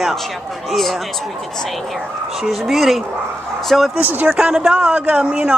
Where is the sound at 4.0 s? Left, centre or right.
Right.